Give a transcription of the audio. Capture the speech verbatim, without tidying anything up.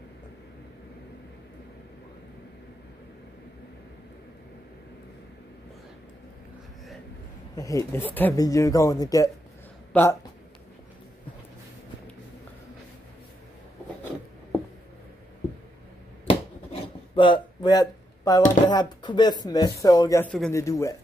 I hate this time of year going to get, but, but we have, but I want to have Christmas, so I guess we're gonna do it.